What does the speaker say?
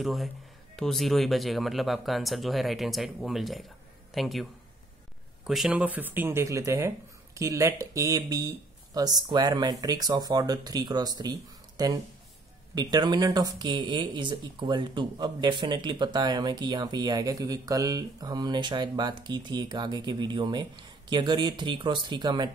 है तो 0 ही बचेगा, मतलब आपका आंसर जो है right hand side वो मिल जाएगा। Thank you. Question number 15 देख लेते हैं कि let A be a square matrix of order 3 cross 3, then determinant of K A is equal to. अब डेफिनेटली पता है हमें कि यहाँ पे ये आएगा, क्योंकि कल हमने शायद बात की थी एक आगे के वीडियो में कि अगर ये 3 क्रॉस 3 का मैट्रिक्स।